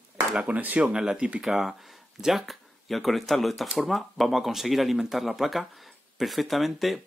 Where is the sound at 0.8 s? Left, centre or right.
Centre.